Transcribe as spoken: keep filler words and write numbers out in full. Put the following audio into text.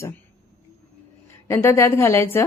नंतर त्यात घालायचं.